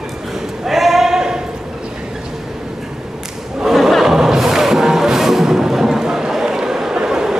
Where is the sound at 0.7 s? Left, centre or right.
Centre.